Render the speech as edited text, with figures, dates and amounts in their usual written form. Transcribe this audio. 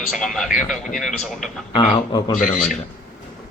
ദിവസം വന്നാൽ മതി കേട്ടോ. കുഞ്ഞിനെ ഒരു ദിവസം കൊണ്ടുവരണം. ആ, കൊണ്ടുവരാം, കൊണ്ടുവരാം.